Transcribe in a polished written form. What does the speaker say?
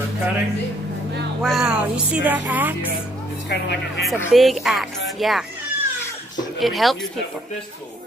Cutting. Wow, you see that axe? It's kind of like a It's a big axe, yeah. It helps people. This tool.